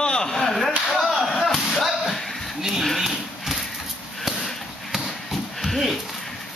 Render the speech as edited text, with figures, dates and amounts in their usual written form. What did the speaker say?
นี่ นี่